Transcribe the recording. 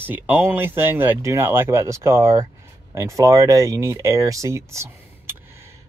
It's the only thing that I do not like about this car. In Florida, you need air seats.